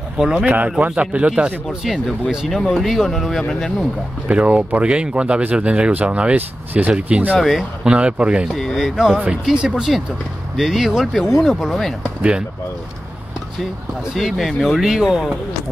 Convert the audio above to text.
Por lo menos ¿Cada cuántas pelotas? 15%, porque si no me obligo no lo voy a aprender nunca. Pero por game, ¿cuántas veces lo tendría que usar? ¿Una vez? Si es el 15. Una vez. Una vez por game. Sí, no, Perfecto. 15%. De 10 golpes, uno por lo menos. Bien. Sí, así me obligo.